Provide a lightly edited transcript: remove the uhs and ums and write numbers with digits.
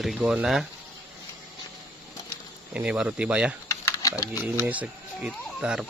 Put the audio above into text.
Trigona. Ini baru tiba ya. Pagi ini sekitar